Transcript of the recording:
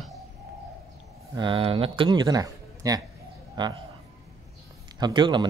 Nó cứng như thế nào nha. Đó. Hôm trước là mình.